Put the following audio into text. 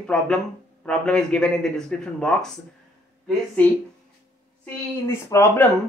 Problem is given in the description box. Please see. See, in this problem,